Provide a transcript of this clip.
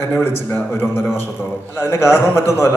എന്നെ വിളിച്ചില്ല ഒരു 1.5 വർഷത്തോളം. അല്ല, അതിന് കാരണം മറ്റൊന്നുമല്ല.